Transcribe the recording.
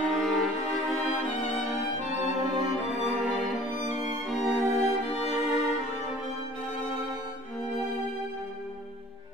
(no speech)